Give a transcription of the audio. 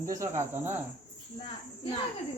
देशो खाता ना। ना।